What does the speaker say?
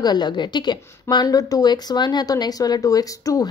अलग है, ठीक है। मान लो 2x1 है तो नेक्स्ट वाला 2x2।